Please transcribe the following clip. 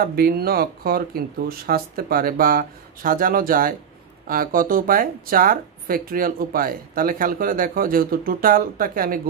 ভিন্ন অক্ষর কিন্তু সাজতে পারে বা সাজানো যায় কত উপায়? 4 ফ্যাক্টোরিয়াল উপায়ে। তাহলে খেয়াল করে দেখো, যেহেতু টোটালটাকে আমি